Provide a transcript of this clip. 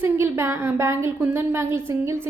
Single bangle, kundan bangle single.